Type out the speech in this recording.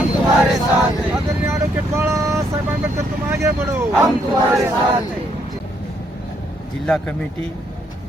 आदरणीय ॲडव्होकेट बाळासाहेब आंबेडकर, तुम आगे बढ़ो. जिल्हा कमिटी.